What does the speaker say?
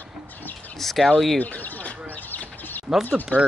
Scalyoop. Love the bird.